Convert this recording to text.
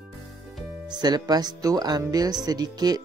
Selepas tu ambil sedikit.